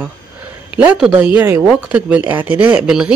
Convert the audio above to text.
لا تضيعي وقتك بالاعتناء بالغيرة.